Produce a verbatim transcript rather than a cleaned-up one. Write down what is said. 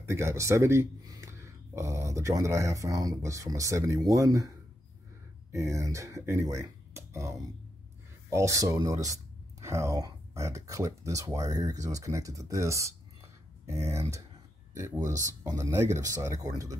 I think I have a seventy. Uh, the drawing that I have found was from a seventy-one. And anyway, um, also noticed how I had to clip this wire here because it was connected to this, and it was on the negative side according to the